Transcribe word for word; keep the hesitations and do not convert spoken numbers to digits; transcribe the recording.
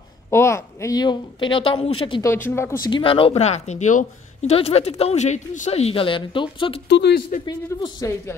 Ó, e o pneu tá murcho aqui, então a gente não vai conseguir manobrar, entendeu? Então a gente vai ter que dar um jeito nisso aí, galera. Então, só que tudo isso depende de vocês, galera.